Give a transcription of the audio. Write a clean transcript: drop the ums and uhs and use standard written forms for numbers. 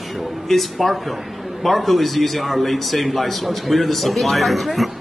It's Barco. Barco is using our same light source. We are the supplier.